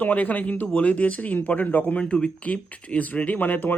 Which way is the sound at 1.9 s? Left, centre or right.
Left.